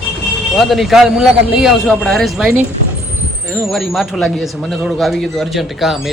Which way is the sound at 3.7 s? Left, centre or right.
Centre.